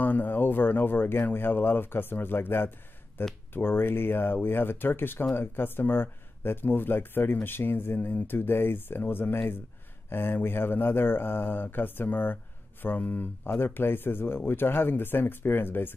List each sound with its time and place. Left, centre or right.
0.0 s speech: left